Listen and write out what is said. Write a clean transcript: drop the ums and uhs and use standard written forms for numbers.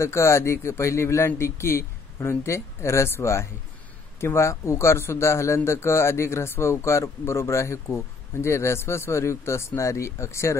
क अधिक पहिली विलांटी की, म्हणून ते ऱ्हस्व आहे. किंवा उकार सुद्धा हलंत क अधिक ऱ्हस्व उकार बरोबर आहे को, म्हणजे ऱ्हस्व स्वरयुक्त असणारी अक्षर.